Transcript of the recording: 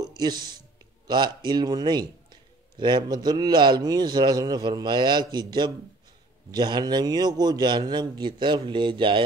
इसका इल्म नहीं। रहमतुल्लिल आलमीन सल्लल्लाहु अलैहि वसल्लम ने फरमाया कि जब जहन्नमियों को जहन्नम की तरफ ले जाया।